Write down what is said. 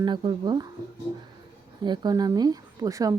করব। এখন আমি।